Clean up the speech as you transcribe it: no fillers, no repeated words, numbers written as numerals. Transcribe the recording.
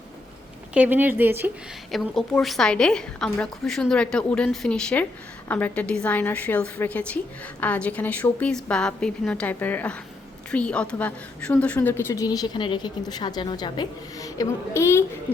Cabinet দিয়েছি এবং ওপর সাইডে আমরা খুবই সুন্দর একটা উডেন ফিনিশের আমরা একটা ডিজাইনার শেলফ রেখেছি, যেখানে শোপিস বা বিভিন্ন টাইপের ট্রি অথবা সুন্দর সুন্দর কিছু জিনিস এখানে রেখে কিন্তু সাজানো যাবে। এবং এই